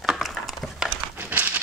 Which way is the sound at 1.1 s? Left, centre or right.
Right.